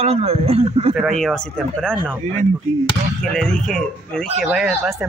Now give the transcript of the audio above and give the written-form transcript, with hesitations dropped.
A las 9. Pero ha llegado así temprano. Que le dije, vaya, vas.